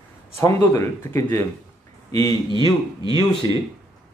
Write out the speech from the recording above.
성도들, 특히 이제 이 이웃이.